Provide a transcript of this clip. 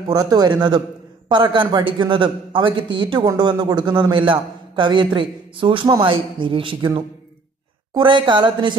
പുറത്തു വരുന്നതും പറക്കാൻ പഠിക്കുന്നതും അവയ്ക്ക് തീറ്റ കൊണ്ടുവന്ന് കൊടുക്കുന്നതുമെല്ലാം കവയിത്രി സൂക്ഷ്മമായി നിരീക്ഷിക്കുന്നു. കുറേ കാലത്തിന്.